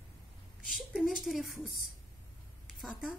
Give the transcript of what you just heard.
Și primește refuz. Fata.